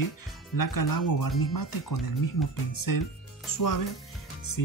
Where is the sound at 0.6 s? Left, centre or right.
Left.